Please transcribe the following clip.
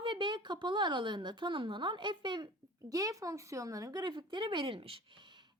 Ve B kapalı aralığında tanımlanan f ve g fonksiyonlarının grafikleri verilmiş.